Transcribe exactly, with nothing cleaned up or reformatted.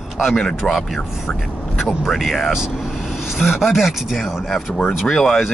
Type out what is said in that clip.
I'm gonna drop your freaking Cobretti ass. I backed it down afterwards, realizing.